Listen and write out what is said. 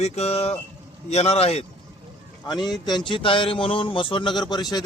येणार आहेत आणि त्यांची तयारी म्हणून म्हसवड नगर परिषद.